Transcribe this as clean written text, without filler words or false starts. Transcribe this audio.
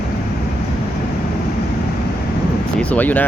สีสวยอยู่นะ